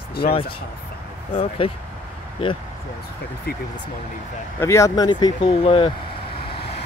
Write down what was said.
The show's at 5:30. Oh, okay. Yeah. Yeah, I've spoken to a few people this morning who've, Have you had many people?